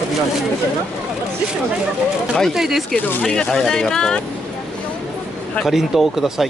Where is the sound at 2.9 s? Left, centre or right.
Left.